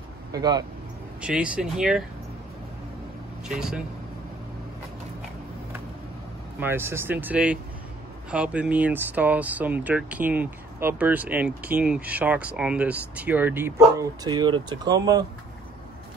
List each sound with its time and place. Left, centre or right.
0.3 s speech: centre
1.2 s speech: centre
3.4 s speech: centre
6.6 s speech: centre